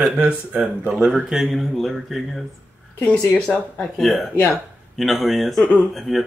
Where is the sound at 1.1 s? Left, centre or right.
Centre.